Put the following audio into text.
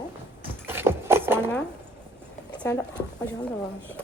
Sonra bir tane de ajan da var.